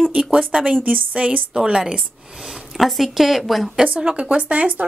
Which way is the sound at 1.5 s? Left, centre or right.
Centre.